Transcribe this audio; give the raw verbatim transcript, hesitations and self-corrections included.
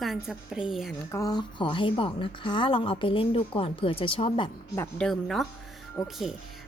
การจะเปลี่ยนก็ขอให้บอกนะคะ ลองเอาไปเล่นดูก่อนเผื่อจะชอบแบบแบบเดิมเนาะโอเค